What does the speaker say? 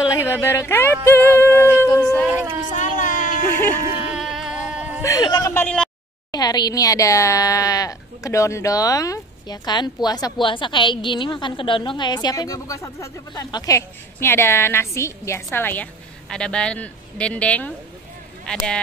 Warahmatullahi wabarakatuh. Waalaikumsalam. Kita kembali lagi. Hari ini ada kedondong, ya kan? Puasa-puasa kayak gini makan kedondong kayak siapa? Gue buka satu-satu cepetan. Oke, ini ada nasi biasa lah ya. Ada bahan dendeng, ada.